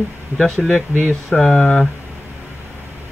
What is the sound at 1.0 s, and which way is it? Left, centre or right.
Speech, centre.